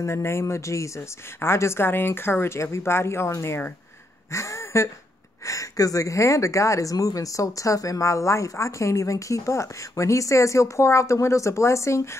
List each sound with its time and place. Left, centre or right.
0.0 s a woman's voice: left